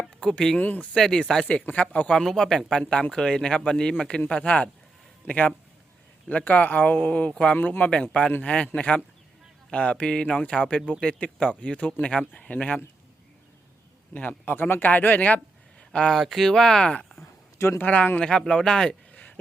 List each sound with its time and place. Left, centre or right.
0.0 s a sound: centre
0.6 s speech: left
0.9 s speech: centre
1.7 s speech: left
2.2 s speech: centre
4.3 s a man's voice: left
7.5 s speech: left
14.1 s speech: left
15.9 s speech: centre
16.1 s speech: centre
17.7 s speech: left
18.3 s speech: centre